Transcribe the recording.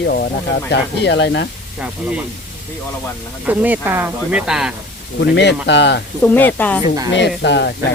พี่อ๋อนะครับ จากที่อะไรนะ จากพี่ พี่อรวรรณนะครับ สุเมตตา สุเมตตา คุณเมตตา สุเมตตา สุเมตตาจาก